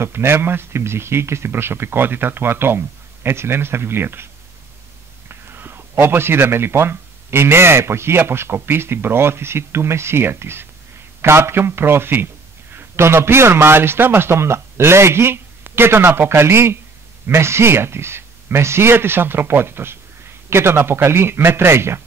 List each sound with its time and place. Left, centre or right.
0.0 s speech: right
5.3 s speech: right